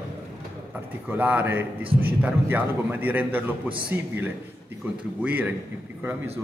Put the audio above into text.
Particolare di suscitare un dialogo, ma di renderlo possibile, di contribuire in piccola misura.